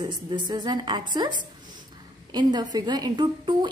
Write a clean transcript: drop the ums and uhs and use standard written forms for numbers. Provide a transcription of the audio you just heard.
This is an axis in the figure into two